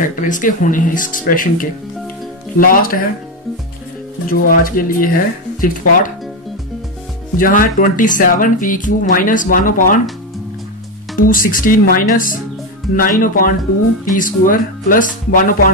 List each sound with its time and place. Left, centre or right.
0.0 s speech: left
4.3 s speech: left
7.3 s speech: left
11.1 s speech: left